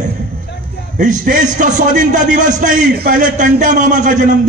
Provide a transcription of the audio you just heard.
इस देश का स्वाधीनता दिवस नहीं, पहले टंट्या मामा का जन्म।